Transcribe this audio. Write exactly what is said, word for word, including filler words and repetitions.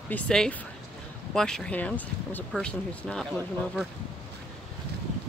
Be safe. Wash your hands. There's a person who's not moving over.